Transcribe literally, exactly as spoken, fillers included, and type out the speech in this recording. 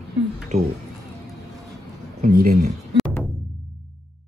うん。と、ここに入れんねん。